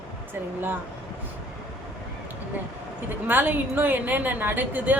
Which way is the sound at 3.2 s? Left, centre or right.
Right.